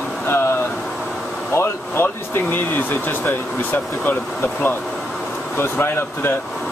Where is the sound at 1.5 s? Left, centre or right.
Left.